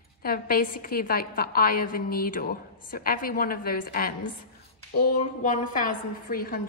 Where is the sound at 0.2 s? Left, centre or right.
Left.